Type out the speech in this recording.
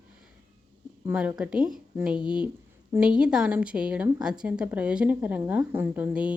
మరొకటి నెయ్యి. నెయ్యి దానం చేయడం అత్యంత ప్రయోజనకరంగా ఉంటుంది.